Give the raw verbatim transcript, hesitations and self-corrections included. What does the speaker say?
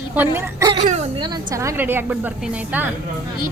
ಒಂದಿನ ಒಂದಿನ ನಾನು ಚೆನ್ನಾಗಿ ರೆಡಿ ಆಗ್ಬಿಟ್ಟು ಬರ್ತೀನಿ, ಆಯಿತಾ? ಈ.